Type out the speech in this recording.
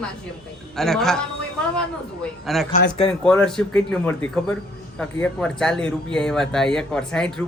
એમ કઈ મળવાનું હોય, મળવાનું જ હોય. અને ખાસ કરીને સ્કોલરશીપ કેટલી મળતી ખબર? કાંઈક એકવાર 40 રૂપિયા એવા હતા, એકવાર 60.